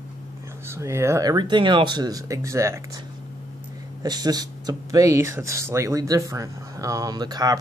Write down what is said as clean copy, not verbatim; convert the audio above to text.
So yeah, everything else is exact. It's just the base that's slightly different. The copper.